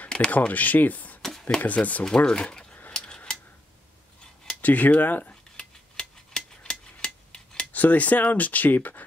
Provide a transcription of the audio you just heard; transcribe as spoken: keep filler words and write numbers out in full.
They call it a sheath because that's the word. Do you hear that? So they sound cheap,